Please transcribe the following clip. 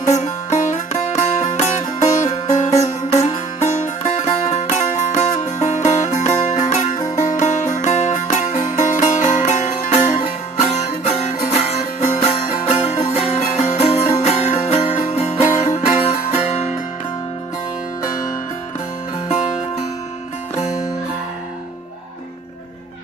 (no speech)